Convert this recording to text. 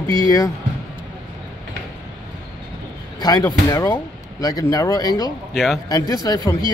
Be kind of narrow, like a narrow angle. Yeah. And this leg from here.